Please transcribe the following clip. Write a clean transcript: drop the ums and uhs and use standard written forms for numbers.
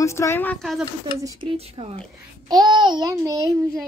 Constrói uma casa para os teus inscritos, Cauã. Ei, é mesmo, já.